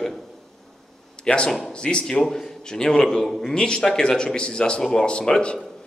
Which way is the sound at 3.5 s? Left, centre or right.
Centre.